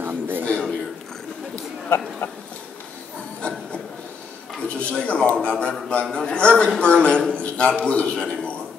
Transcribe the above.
Failure. It's a sing-along number, everybody knows. Irving Berlin is not with us anymore.